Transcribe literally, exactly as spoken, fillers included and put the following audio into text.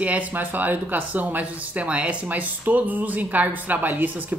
S, mais salário educação, mais o Sistema S, mais todos os encargos trabalhistas que